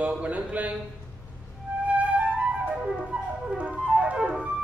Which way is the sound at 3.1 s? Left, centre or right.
Centre.